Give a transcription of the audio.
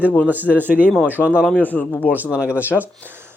Bunu da sizlere söyleyeyim ama şu anda alamıyorsunuz bu borsadan arkadaşlar.